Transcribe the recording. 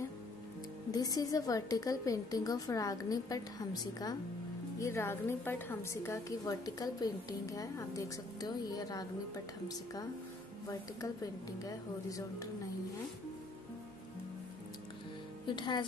This is a vertical painting of Ragini Pat Hamsika. ये रागनी पट हमसिका की वर्टिकल पेंटिंग है, आप देख सकते हो ये रागनी पट हमसिका वर्टिकल पेंटिंग है, हॉरिजॉन्टल नहीं है। It has